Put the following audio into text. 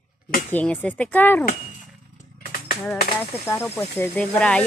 De quién es este carro. La verdad, este carro pues es de Brian.